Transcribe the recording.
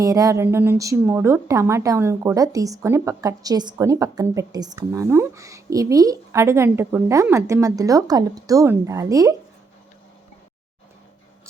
2 నుంచి 3 టమాటాలను కూడా తీసుకొని కట్ చేసుకొని పక్కన పెట్టేసుకున్నాను. ఇవి అడుగంటకుండా మధ్య మధ్యలో కలుపుతూ ఉండాలి.